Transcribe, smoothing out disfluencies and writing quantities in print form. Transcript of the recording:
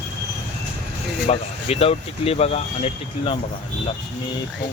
बघा, विदाऊट टिकली बघा आणि टिकली लावून बघा, लक्ष्मी.